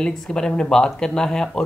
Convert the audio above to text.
जिसके बारे में हमने बात करना है और।